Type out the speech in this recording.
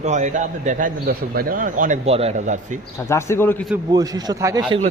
হয়, এটা আপনি দেখাই দেন দর্শক ভাই, অনেক বড় একটা জার্সি। আচ্ছা, জার্সি গরু কিছু বৈশিষ্ট্য থাকে, সেগুলো।